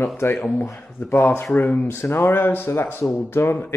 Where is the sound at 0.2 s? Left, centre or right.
Left.